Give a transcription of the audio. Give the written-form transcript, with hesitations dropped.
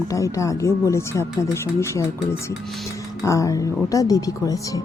এটা আগেও বলেছি, আপনাদের সঙ্গে শেয়ার করেছি। আর ওটা দিদি করেছে।